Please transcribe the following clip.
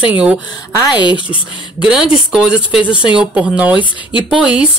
Senhor a estes: grandes coisas fez o Senhor por nós, e por isso